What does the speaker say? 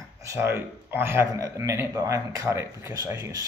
So I haven't at the minute, but I haven't cut it because, as you can